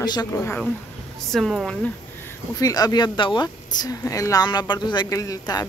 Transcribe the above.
شكله حلو سيمون. وفي الأبيض دوت اللي عامله برضو زي الجلد بتاع.